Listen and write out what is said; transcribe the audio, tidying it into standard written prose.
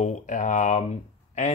And